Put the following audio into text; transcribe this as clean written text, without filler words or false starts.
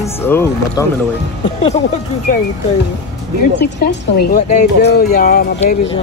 Oh, my thumb in the way. What you say, Taylor? Paired successfully. What they do, y'all. My baby's.